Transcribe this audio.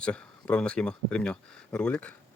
Правильна схема ремня. Ролик.